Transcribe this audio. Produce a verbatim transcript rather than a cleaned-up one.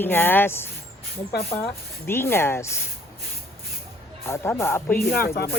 Dingas. Nagpapa? Dingas. Ah, tama. Apoy din pwede Dingas, apoy.